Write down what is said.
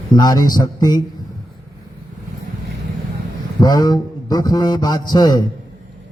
નારી શક્તિ, બહુ દુઃખની વાત છે.